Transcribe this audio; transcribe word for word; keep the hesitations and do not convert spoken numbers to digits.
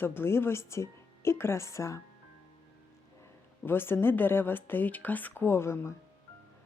Особливості і краса. Восени дерева стають казковими.